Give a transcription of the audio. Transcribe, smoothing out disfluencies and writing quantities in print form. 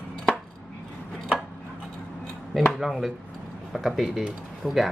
ไม่มีร่องลึกปกติดีทุกอย่าง